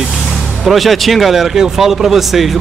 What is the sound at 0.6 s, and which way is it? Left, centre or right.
Speech, centre.